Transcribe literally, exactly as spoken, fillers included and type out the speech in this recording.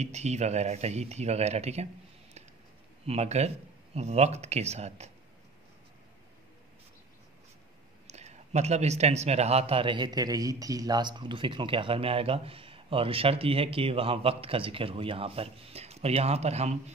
थी वगैरह, रही थी वगैरह, ठीक है, मगर वक्त के साथ। मतलब इस टेंस में रहा था, रहे थे, रही थी लास्ट उर्दू फ़िक्रों के आखिर में आएगा और शर्त यह है कि वहाँ वक्त का जिक्र हो यहाँ पर। और यहाँ पर हम।